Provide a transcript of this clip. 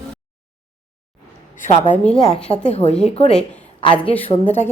সবাই মিলে একসাথে হৈ হৈ করে আজকের সন্ধ্যাটা।